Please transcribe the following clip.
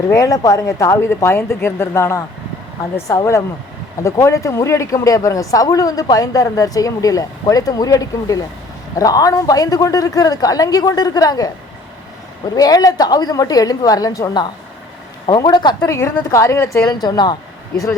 ஒருவேளை பாருங்க, தாவீது பயந்துக்கு இருந்திருந்தானா அந்த சவுலை அந்த கோலியாத்தை முறியடிக்க முடியாது பாருங்க. சவுலு வந்து பயந்தா இருந்தார், செய்ய முடியல, கோலியாத்தை முறியடிக்க முடியல. இராணுவம் பயந்து கொண்டு இருக்கிறது, கலங்கி கொண்டு இருக்கிறாங்க. ஒருவேளை தாவீது மட்டும் எழும்பி வரலன்னு சொன்னான், அவங்க கூட கர்த்தர் இருந்தது காரியங்களை செய்யலைன்னு சொன்னான், இஸ்ரவேல்.